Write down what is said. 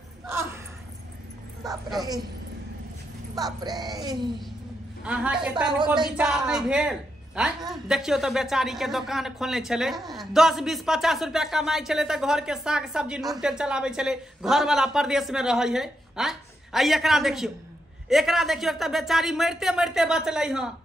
बाप रे बाप रे, अहाँ के तनिको विचार नहीं भेल। देखियो तो बेचारी के दुकान खोलने छलै, 10 20 50 रुपया कमाई छलै तऽ घर के साग सब्जी नून तेल चलाबै छलै, घर वाला परदेश में रहै है। आ एकरा देखियो, एकरा देखियो, एक तऽ बेचारी मरिते मरिते बचलै हँ।